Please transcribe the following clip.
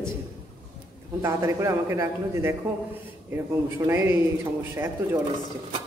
তখন তাড়াতাড়ি করে আমাকে ডাকলো যে দেখো এরকম সোনাইয়ের এই সমস্যা, এত জ্বর এসছে।